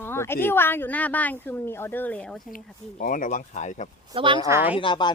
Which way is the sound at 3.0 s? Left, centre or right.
Left.